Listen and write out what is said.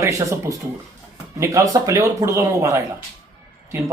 रेषा सपोस्तोवर निकाल संपल्यावर पुढे जाऊन उभा राहिला. तीन.